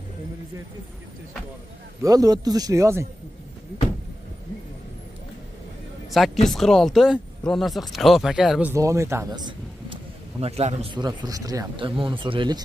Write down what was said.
Bo'ldi, 33 lik yozing. 846 biror narsa. Xo'p, aka, biz davom etamiz. Xunaklarimiz so'rab surishtiryapti. Buni so'raylik.